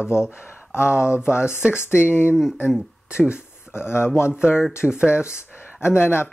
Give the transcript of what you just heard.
Level of 16 and 1/3, 2/5, and then after